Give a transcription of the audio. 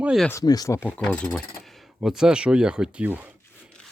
Має смисла показувати. Оце, що я хотів.